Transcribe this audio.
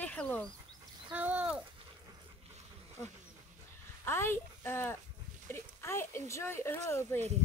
Hello. Hello. I enjoy rollerblading.